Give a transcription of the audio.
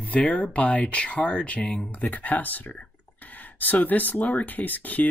thereby charging the capacitor. So this lowercase q